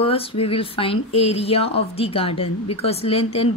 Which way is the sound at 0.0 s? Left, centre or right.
Centre.